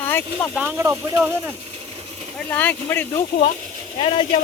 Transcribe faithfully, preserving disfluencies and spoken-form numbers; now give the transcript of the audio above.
આંખમાં ગાંગડો પડ્યો છે ને, એટલે આંખ મળી દુખવા. એના જે.